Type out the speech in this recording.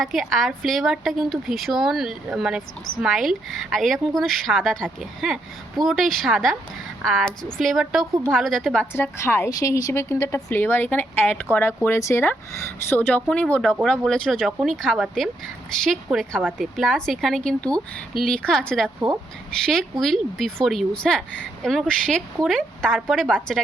থাকে। আর ফ্লেভারটা কিন্তু ভীষণ মানে মাইল্ড, আর এরকম কোনো সাদা থাকে, হ্যাঁ, পুরোটাই সাদা। আর ফ্লেভারটাও খুব ভালো, যাতে বাচ্চারা খায় সেই হিসেবে কিন্তু একটা ফ্লেভার এখানে অ্যাড করেছে এরা। সো যখনই ওরা বলেছিল যখনই খাওয়াতে শেক করে খাওয়াতে। প্লাস এখানে কিন্তু লেখা আছে দেখো, shake well before use, হ্যাঁ, এমন শেক করে তারপরে বাচ্চাটা।